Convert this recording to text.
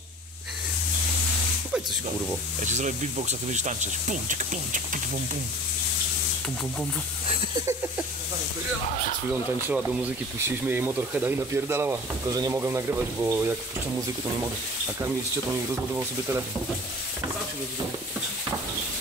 Powiedz coś, kurwo. Ja ci zrobię beatbox, a ty będziesz tańczyć. Pum, cik, pum, cik, pum, pum, pum. Pum, pum, pum, pum. Przed chwilą tańczyła do muzyki, puściliśmy jej Motorheada i napierdalała. Tylko że nie mogłem nagrywać, bo jak puszczam muzykę, to nie mogę. A Kamil z ciotą i rozładował sobie telefon. Sam się rozładował.